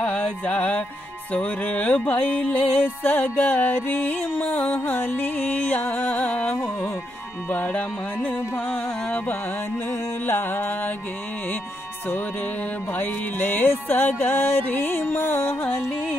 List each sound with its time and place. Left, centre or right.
0.0 s music: centre
10.2 s music: left
12.9 s music: left